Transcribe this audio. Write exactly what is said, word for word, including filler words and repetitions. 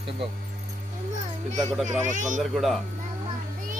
చింతకుంట గ్రామస్తులందరికీ కూడా.